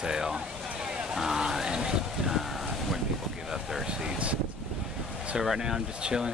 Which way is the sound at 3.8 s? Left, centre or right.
Right.